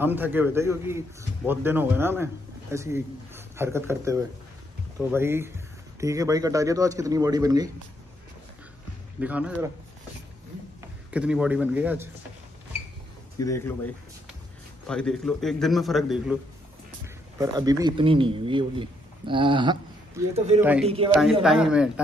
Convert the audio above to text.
हम थके हुए थे क्योंकि बहुत दिन हो गए ना हमें ऐसी हरकत करते हुए। तो भाई ठीक है भाई कटारिया, तो आज कितनी बॉडी बन गई दिखाना जरा, कितनी बॉडी बन गई आज, ये देख लो भाई, भाई देख लो, एक दिन में फ़र्क देख लो, पर अभी भी इतनी नहीं हुई होगी। ये तो फिर टाइम है।